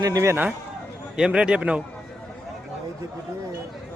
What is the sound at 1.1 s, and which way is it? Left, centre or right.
Speech, centre.